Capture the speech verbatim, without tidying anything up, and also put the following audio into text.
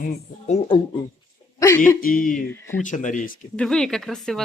І, і куча нарізки. Диви, яка красива.